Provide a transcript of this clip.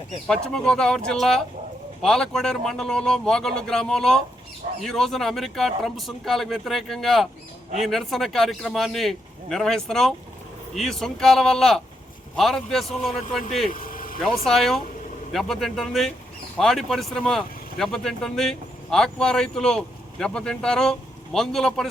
పశ్చిమ గోదావరి జిల్లా పాలకోడేరు మండలంలో మోగల్లు గ్రామంలో ఈ రోజున అమెరికా ట్రంప్ సుంకాలకు వ్యతిరేకంగా ఈ నిరసన కార్యక్రమాన్ని నిర్వహిస్తున్నాం. ఈ సుంకాల వల్ల భారతదేశంలో ఉన్నటువంటి వ్యవసాయం దెబ్బతింటుంది, పాడి పరిశ్రమ దెబ్బతింటుంది, ఆక్వా రైతులు దెబ్బతింటారు, మందుల